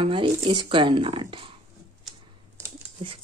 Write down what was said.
हमारी square not.